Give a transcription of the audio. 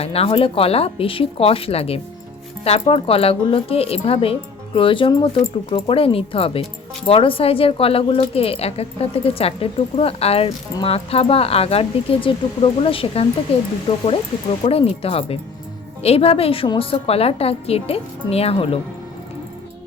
না হলে কলা বেশি কষ লাগে। তারপর কলাগুলোকে এভাবে প্রয়োজন মতো টুকরো করে নিতে হবে। বড় সাইজের কলাগুলোকে এক একটা থেকে চারটে টুকরো, আর মাথা বা আগার দিকে যে টুকরোগুলো সেখান থেকে দুটো করে টুকরো করে নিতে হবে। এইভাবে এই সমস্ত কলাটা কেটে নেওয়া হলো।